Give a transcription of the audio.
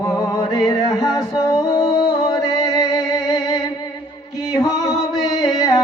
কবরের হাসরে কি হবে?